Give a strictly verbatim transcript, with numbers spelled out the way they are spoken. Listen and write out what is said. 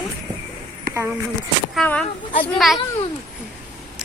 Tamam. Tamam. Şimdi ben.